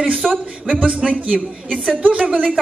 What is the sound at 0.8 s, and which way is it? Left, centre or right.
A woman's voice, right.